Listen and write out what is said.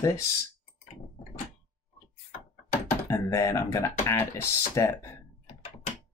This, and then I'm going to add a step.